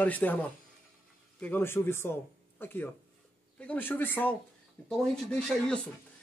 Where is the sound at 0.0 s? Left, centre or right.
Centre.